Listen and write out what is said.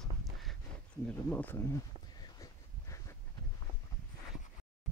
To nie robota, nie?